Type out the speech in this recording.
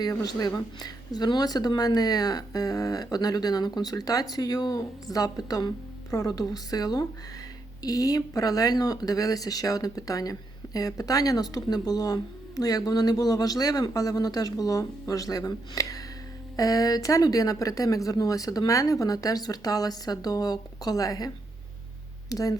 Важлива. Звернулася до мене одна людина на консультацію з запитом про родову силу, і паралельно дивилися ще одне питання. Питання наступне було, ну, якби воно не було важливим, але воно теж було важливим. Ця людина перед тим, як звернулася до мене, вона теж зверталася до колеги за